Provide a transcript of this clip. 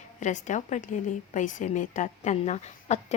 रस्त्यावर पडलेले पैसे मिळतात त्यांना.